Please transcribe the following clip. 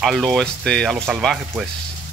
A lo salvaje, pues.